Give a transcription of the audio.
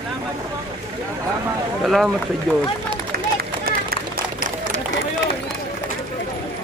Salamat sa Diyos.